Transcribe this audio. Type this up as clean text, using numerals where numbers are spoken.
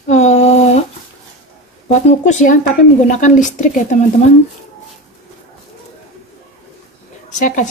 Buat ngukus ya, tapi menggunakan listrik ya teman-teman. Saya kasih